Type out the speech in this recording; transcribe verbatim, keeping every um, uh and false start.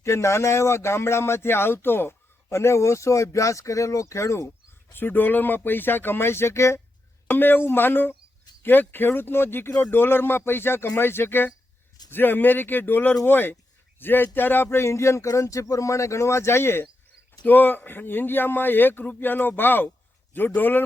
કે નાના એવા ગામડામાંથી આવતો અને ઓછો અભ્યાસ કરેલો ખેડૂત શું ડોલરમાં પૈસા કમાઈ શકે? તમે એવું માનો કે ખેડૂતનો દીકરો ડોલરમાં પૈસા કમાઈ શકે? જે અમેરિકી ડોલર હોય, જે અત્યારે આપણે ઇન્ડિયન કરન્સી પ્રમાણે ગણવા જઈએ તો ઇન્ડિયામાં એક રૂપિયાનો ભાવ જો ડોલર.